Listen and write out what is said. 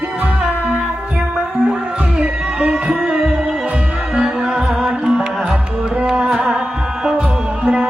ที่หวานยังไม่ ได้คืน หวานบาดอุรา ต้องตรา